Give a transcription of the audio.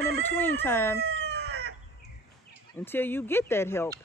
In between time, until you get that help.